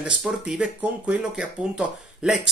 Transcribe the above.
Sportive con quello che è appunto l'ex